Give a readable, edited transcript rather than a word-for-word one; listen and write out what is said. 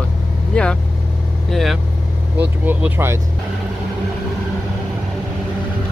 Yeah. We'll try it.